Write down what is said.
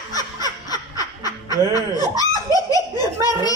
Me río.